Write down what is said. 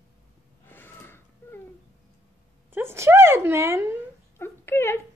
Just chew it, man. I'm good.